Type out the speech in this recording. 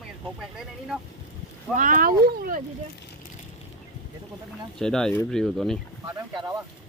ไม่เห็นของแปลกเลยในนี้เนาะ มาวุ่งเลยทีเดียว เดี๋ยวทุกคนแป๊บนึงนะ ใช้ได้อยู่พี่ตัวนี้ มาเริ่มจากเราอะ